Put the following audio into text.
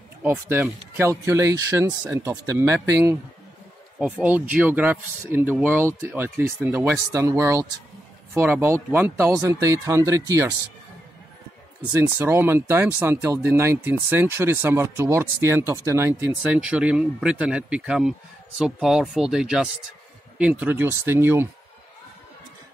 Of the calculations and of the mapping of all geographs in the world, or at least in the Western world, for about 1,800 years. Since Roman times until the 19th century, somewhere towards the end of the 19th century, Britain had become so powerful they just introduced a new